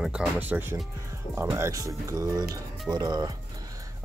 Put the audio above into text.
In the comment section, I'm actually good, but.